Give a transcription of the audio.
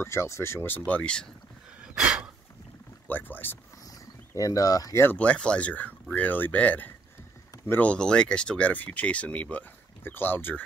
Brook trout fishing with some buddies. Blackflies. And yeah, the blackflies are really bad. Middle of the lake, I still got a few chasing me, but the clouds are